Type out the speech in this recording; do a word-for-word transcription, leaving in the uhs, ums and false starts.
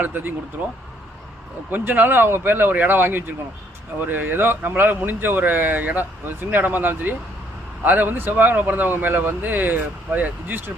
அழுத்தத்தையும் கொடுத்துரும். கொஞ்ச நாளும் அவங்க பேரில் ஒரு இடம் வாங்கி வச்சுருக்கணும். ஒரு ஏதோ நம்மளால் முடிஞ்ச ஒரு இடம், ஒரு சின்ன இடமா இருந்தாலும் சரி, அதை வந்து செவ்வாய்க்கிழமை பிறந்தவங்க மேலே வந்து ரிஜிஸ்டர்.